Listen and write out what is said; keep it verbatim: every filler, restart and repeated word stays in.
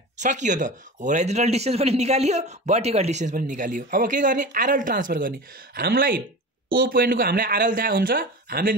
सकियो त। Horizontal distance पनि निकालियो, भर्टिकल डिस्टेन्स पनि निकालियो। अब के गर्ने? आरएल ट्रान्सफर गर्ने। हामीलाई ओ पोइन्टको हामीलाई आरएल थाहा हुन्छ, हामीले।